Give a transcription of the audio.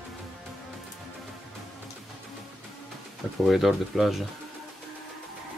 Acomedor de plajă.